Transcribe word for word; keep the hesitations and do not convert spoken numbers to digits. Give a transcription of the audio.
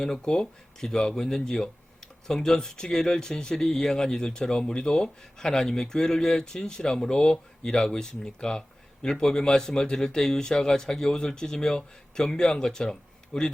놓고 기도하고 있는지요? 성전 수칙의 일을 진실이 이행한 이들처럼 우리도 하나님의 교회를 위해 진실함으로 일하고 있습니까? 율법의 말씀을 들을 때 요시야가 자기 옷을 찢으며 겸비한 것처럼 우리도